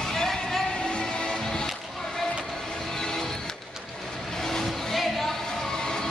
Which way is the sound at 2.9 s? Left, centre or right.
Centre.